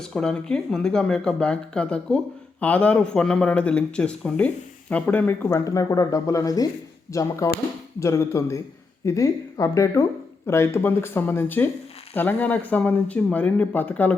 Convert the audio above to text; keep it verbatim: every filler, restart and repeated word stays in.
చేసుకోవడానికి ముందుగా మీ యొక్క బ్యాంక్ ఖాతాకు ఆధారు, ఫోన్ నెంబర్ అనేది లింక్ చేసుకోండి. అప్పుడే మీకు వెంటనే కూడా డబ్బులు అనేది జమ కావడం జరుగుతుంది. ఇది అప్డేటు రైతు బంధుకు సంబంధించి. తెలంగాణకు సంబంధించి మరిన్ని పథకాల.